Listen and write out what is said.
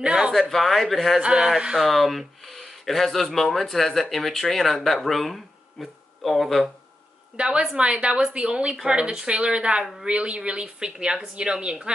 It has that vibe. It has that. It has those moments. It has that imagery and that room with all the. That was the only part in the trailer that really, really freaked me out, because you know me and clowns.